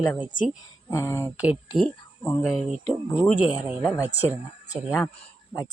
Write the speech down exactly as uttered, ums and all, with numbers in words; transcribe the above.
வச்சு கட்டி உங்கள் வீட்டு பூஜை அறையில் வச்சுருங்க. சரியா? வச்சு.